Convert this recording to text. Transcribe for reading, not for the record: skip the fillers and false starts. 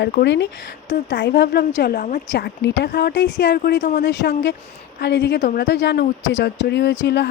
করিনি, তো তাই ভাবলাম চলো আমার চাটনিটা খাওয়াটাই শেয়ার করি তোমাদের সঙ্গে। আর এদিকে তোমরা তো জানো উচ্ছে চচ্চড়ি হয়েছিল।